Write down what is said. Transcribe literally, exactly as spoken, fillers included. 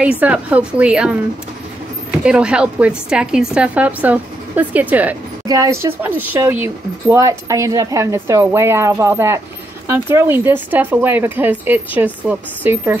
Raise up, hopefully um, it'll help with stacking stuff up. So let's get to it. Guys, just wanted to show you what I ended up having to throw away out of all that. I'm throwing this stuff away because it just looks super